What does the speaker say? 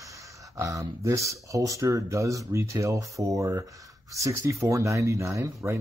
This holster does retail for $64.99. Right